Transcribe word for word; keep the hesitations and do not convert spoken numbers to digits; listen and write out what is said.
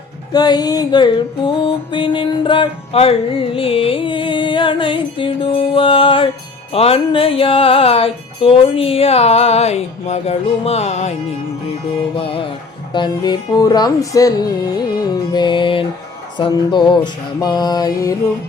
கைகள் கூப்பி நின்றாள் அள்ளி அணைத்திடுவாள். அன்னையாய் தோழியாய் மகளுமாய் நின்றிடுவாள். தன்வி புறம் செல்வேன் சந்தோஷமாயிருப்பேன்.